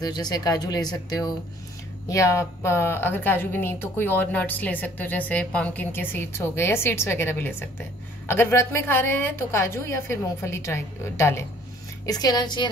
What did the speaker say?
हो, जैसे काजू ले सकते हो, या अगर काजू भी नहीं तो कोई और नट्स ले सकते हो, जैसे पम्पकिन के सीड्स हो गए या सीड्स वगैरह भी ले सकते हैं। अगर व्रत में खा रहे हैं तो काजू या फिर मूंगफली ट्राई डालें। इसके अलावा चाहिए।